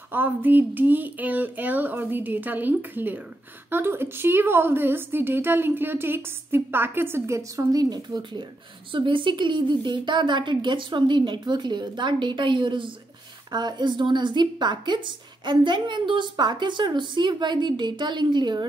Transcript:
of the DLL or the data link layer. Now to achieve all this, the data link layer takes the packets it gets from the network layer. So basically the data that it gets from the network layer, that data here is known as the packets. And then when those packets are received by the data link layer,